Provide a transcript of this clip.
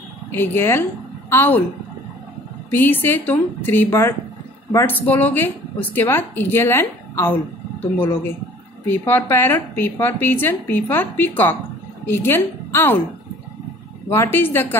Eagle, owl. P से तुम 3 birds बोलोगे, उसके बाद eagle and owl तुम बोलोगे। P for parrot, P for pigeon, P for peacock, eagle, owl. What is the